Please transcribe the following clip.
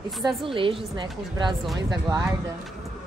Esses azulejos, né, com os brasões da guarda.